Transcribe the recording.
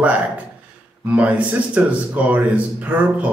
Black. My sister's car is purple.